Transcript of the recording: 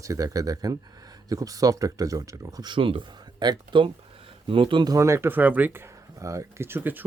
দেখেন যে খুব সফট একটা জর্জেট, খুব সুন্দর, একদম নতুন ধরনের একটা ফ্যাব্রিক। কিছু কিছু।